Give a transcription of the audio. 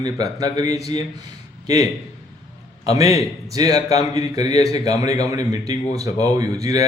પ્રાર્થના કરીએ છીએ કે અમે જે આ કામગીરી કરી રહ્યા છીએ, ગામડે ગામડે મિટિંગો, સભાઓ યોજી રહ્યા.